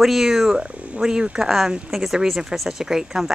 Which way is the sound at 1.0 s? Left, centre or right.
Centre.